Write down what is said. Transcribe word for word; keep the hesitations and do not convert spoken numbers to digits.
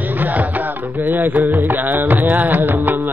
Ku je ku riƙa ma yaran mamma.